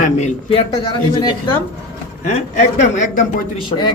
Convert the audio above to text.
হ্যাঁ, মেল। পেয়ারটা যারা নেবেন একদম, হ্যাঁ, একদম একদম 3500 টাকা।